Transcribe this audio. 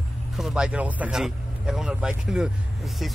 আমার বাইকের অবস্থা খারাপ, এখন আর বাইক সেই।